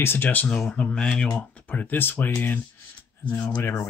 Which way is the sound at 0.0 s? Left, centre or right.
Left.